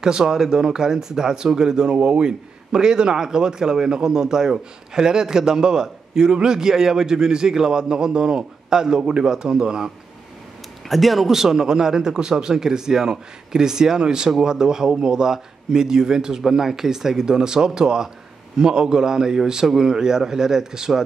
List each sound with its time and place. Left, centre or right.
0.0 s a man's voice: centre
10.9 s a man's voice: centre